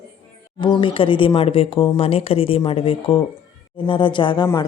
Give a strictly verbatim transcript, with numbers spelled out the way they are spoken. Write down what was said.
ಭೂಮಿ ಖರೀದಿ ಮಾಡಬೇಕು, ಮನೆ ಖರೀದಿ ಮಾಡಬೇಕು, ಏನಾರ ಜಾಗ ಮಾಡಿ.